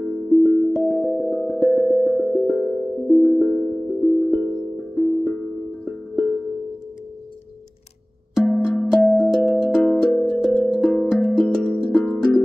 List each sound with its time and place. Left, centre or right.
0.0 s music: centre
8.5 s music: centre